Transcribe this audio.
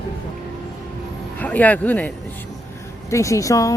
야, 그거네. 땡싱숑.